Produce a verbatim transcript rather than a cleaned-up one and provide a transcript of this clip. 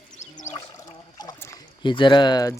हे जरा.